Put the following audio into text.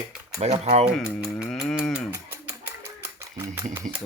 ใบกะเพรา อืม